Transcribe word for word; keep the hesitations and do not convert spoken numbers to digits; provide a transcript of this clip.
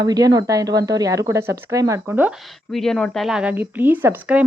Video ನೋಡ್ತಾ ಇರುವಂಥವ್ರು ಯಾರು ಕೂಡ ಸಬ್ಸ್ಕ್ರೈಬ್ ಮಾಡಿಕೊಂಡು ವಿಡಿಯೋ ನೋಡ್ತಾ ಇಲ್ಲ, ಹಾಗಾಗಿ ಪ್ಲೀಸ್ ಸಬ್ಸ್ಕ್ರೈಬ್.